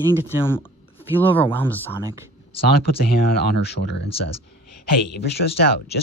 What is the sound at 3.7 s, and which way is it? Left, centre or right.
Speech, left.